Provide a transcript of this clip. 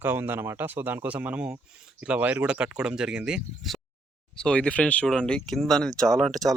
ఉందన్నమాట. సో దానికోసం మనము ఇట్లా వైర్ కూడా కట్టుకోవడం జరిగింది. సో ఇది ఫ్రెండ్స్ చూడండి, కింద అనేది చాలా అంటే చాలా.